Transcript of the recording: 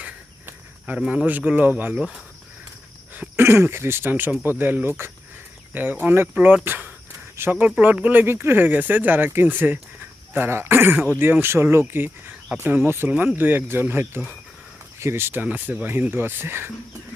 আর মানুষগুলো ভালো, খ্রিস্টান সম্প্রদায়ের লোক। অনেক প্লট, সকল প্লটগুলোই বিক্রি হয়ে গেছে। যারা কিনছে তারা অধিকাংশ লোকই আপনার মুসলমান, দুই একজন হয়তো খ্রিস্টান আছে বা হিন্দু আছে।